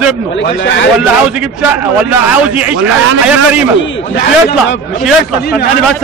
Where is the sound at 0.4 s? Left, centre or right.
Left.